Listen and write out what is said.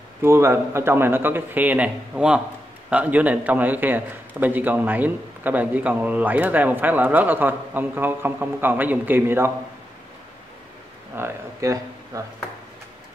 Chui vào ở trong này nó có cái khe này đúng không? Đó, dưới này trong này có khe, các bạn chỉ cần nảy, các bạn chỉ cần lẩy nó ra một phát là rớt ra thôi, không cần phải dùng kìm gì đâu. Rồi, ok rồi.